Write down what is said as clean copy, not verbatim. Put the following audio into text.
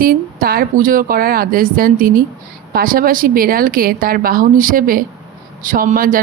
দিন তার পুজো করার আদেশ দেন তিনি। পাশাপাশি বেড়ালকে তার বাহন হিসেবে সম্মান।